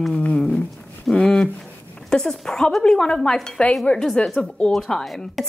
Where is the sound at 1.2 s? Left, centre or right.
Centre.